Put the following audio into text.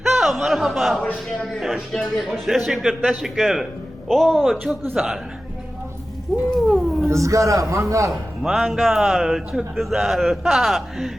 Ha, merhaba. Hoş geldin, hoş geldin. Teşekkür, teşekkür. Oo, çok güzel. Izgara, mangal. Mangal, çok güzel. Ha.